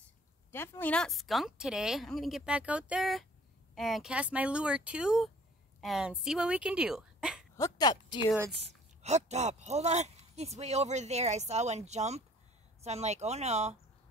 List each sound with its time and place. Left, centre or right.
0.5 s speech: centre
7.5 s speech: centre
8.5 s speech: right